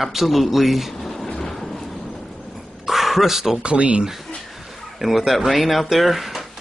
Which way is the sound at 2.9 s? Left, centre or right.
Centre.